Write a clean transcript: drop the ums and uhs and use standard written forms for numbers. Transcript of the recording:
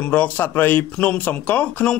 ម្រកសត្វព្រៃភ្នំសំកុសក្នុង